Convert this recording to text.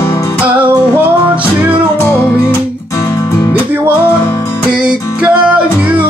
I want you to want me. And if you want me, girl, you